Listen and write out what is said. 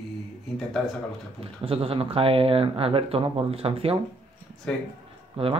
intentar sacar los tres puntos. Nosotros se nos cae Alberto, ¿no? Por sanción. Sí. ¿Lo demás?